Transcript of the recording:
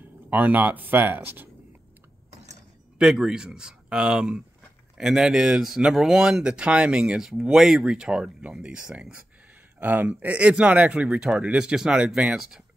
Are not fast. Big reasons. And that is, number one, the timing is way retarded on these things. It's not actually retarded. It's just not advanced.